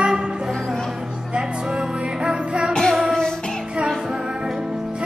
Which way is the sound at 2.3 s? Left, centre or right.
Right.